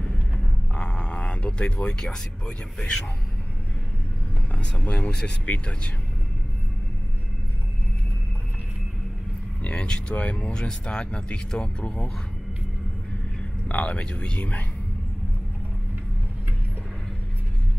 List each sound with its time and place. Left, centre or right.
0.7 s speech: left
4.6 s speech: left
9.6 s speech: left
13.7 s speech: left